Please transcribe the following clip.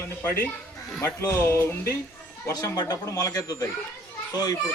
పడి మట్టిలో ఉండి వర్షం పడ్డప్పుడు మొలకెత్తుతాయి. సో ఇప్పుడు.